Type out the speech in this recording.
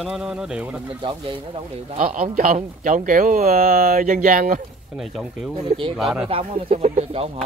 Nó đều đó. Mình trộn gì nó đâu có đều đâu. Ông trộn kiểu dân gian. Cái này trộn kiểu lạ nè. Bê tông á mà sao mình trộn.